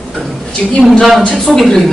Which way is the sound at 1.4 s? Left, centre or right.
Centre.